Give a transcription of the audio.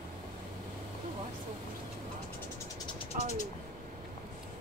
Oh, I saw. Oh.